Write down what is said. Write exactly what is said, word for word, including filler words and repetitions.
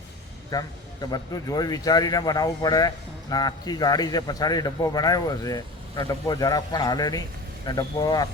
કેમ કે બધું જોઈ વિચારીને બનાવવું પડે ને. આખી ગાડી જે પછાડી ડબ્બો બનાવ્યો છે તો ડબ્બો જરાક પણ હાલે નહીં ને ડબ્બો.